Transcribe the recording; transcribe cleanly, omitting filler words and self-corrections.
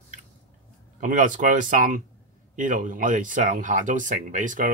咁呢個 square root 3呢度，我哋上下都乘俾 square。